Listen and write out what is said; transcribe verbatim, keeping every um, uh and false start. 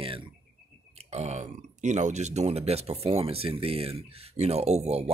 um, you know, just doing the best performance. And then, you know, over a while,